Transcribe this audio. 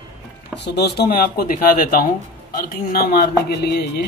सो दोस्तों मैं आपको दिखा देता हूँ अर्थिंग ना मारने के लिए ये।